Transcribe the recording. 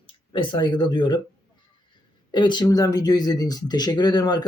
Ve saygı da duyuyorum. Evet, şimdiden video izlediğiniz için teşekkür ederim arkadaşlar.